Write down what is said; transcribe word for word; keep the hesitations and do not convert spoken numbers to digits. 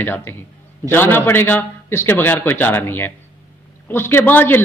जाते हैं, जाना पड़ेगा, इसके बगैर कोई चारा नहीं है। उसके बाद ये।